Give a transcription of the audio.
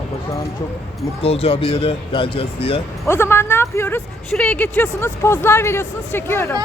Başak'ın çok mutlu olacağı bir yere geleceğiz diye. O zaman ne yapıyoruz? Şuraya geçiyorsunuz, pozlar veriyorsunuz, çekiyorum.